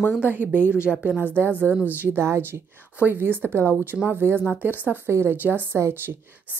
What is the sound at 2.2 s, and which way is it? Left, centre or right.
A woman's voice, right.